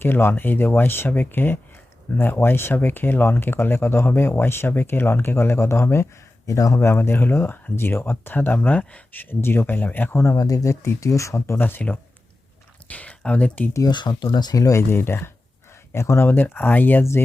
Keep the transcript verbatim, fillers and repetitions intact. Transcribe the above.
Loan, এই যে Y সাপেক্ষে ওয়াই সাপেক্ষে লনকে করলে কত হবে? ওয়াই সাপেক্ষে লনকে করলে কত হবে? এটা হবে আমাদের হলো জিরো, অর্থাৎ আমরা জিরো পাইলাম। এখন আমাদের যে তৃতীয় শর্তটা ছিল, আমাদের তৃতীয় শর্তটা ছিল এই যে এটা। এখন আমাদের I R J.